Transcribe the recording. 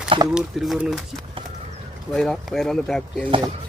తిరువూరు నుంచి వైరాలో ప్యాక్ చేయండి.